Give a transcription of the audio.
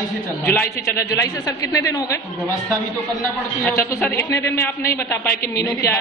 जुलाई से चल रहा है। जुलाई से सर कितने दिन हो गए? व्यवस्था भी तो करना पड़ती है। अच्छा, तो सर इतने दिन में आप नहीं बता पाए कि मीनू क्या है?